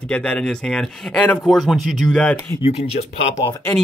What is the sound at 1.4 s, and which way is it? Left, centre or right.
Speech, centre.